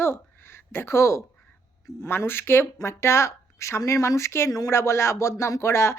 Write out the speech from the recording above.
দেখো, মানুষকে, একটা সামনের মানুষকে নোংরা বলা, বদনাম করা।